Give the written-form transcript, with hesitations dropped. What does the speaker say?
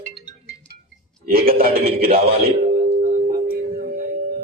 ఏకతాటి మీదకి రావాలి.